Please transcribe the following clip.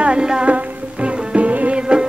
एक।